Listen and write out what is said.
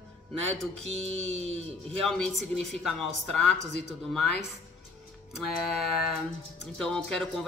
né, do que realmente significa maus tratos e tudo mais. Então eu quero conversar.